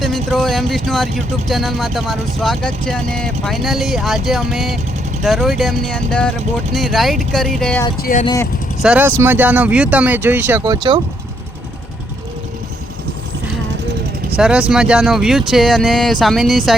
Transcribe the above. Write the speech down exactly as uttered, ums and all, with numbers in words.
મિત્રો, એમ Vishnu R YouTube ચેનલમાં તમારું સ્વાગત છે અને ફાઇનલી આજે અમે ધરોઈ ડેમની અંદર બોટની રાઈડ કરી રહ્યા છીએ અને સરસ મજાનો વ્યૂ તમે જોઈ શકો છો. સરસ મજાનો વ્યૂ છે અને સામેની સાઈડ.